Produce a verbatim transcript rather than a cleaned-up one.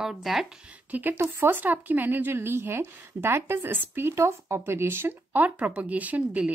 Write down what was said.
About that. ठीक है, तो फर्स्ट आपकी मैंने जो ली है that is speed of operation और प्रोपगेशन डिले।